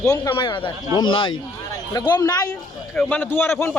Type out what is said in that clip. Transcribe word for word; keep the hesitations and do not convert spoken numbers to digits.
গম কামাই হয়। গম নাই। মানে গম নাই, মানে দুয়ারে ফোন।